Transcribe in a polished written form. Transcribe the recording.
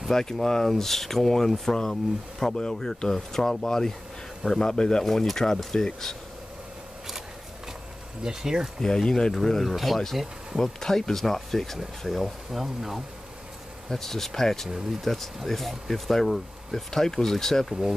Vacuum lines going from probably over here at the throttle body, or it might be that one you tried to fix. This here? Yeah, you need to really replace it. Well, tape is not fixing it, Phil. Well, no. That's just patching it. That's okay. If tape was acceptable,